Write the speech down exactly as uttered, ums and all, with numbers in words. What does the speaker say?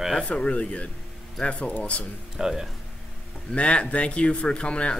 That felt really good. That felt awesome. Hell yeah. Matt, thank you for coming out.